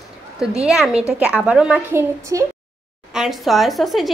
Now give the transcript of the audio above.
তো দিয়ে আমি এটাকে আবারও মাখিয়ে নিচ্ছি। অ্যান্ড সয়া সসের যে